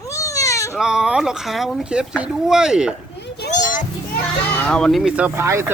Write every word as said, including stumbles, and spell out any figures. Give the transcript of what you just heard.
หรอเหรอคะวันนี้ เค เอฟ ซี ด้วย อ่าวันนี้มีเซอร์ไพรส์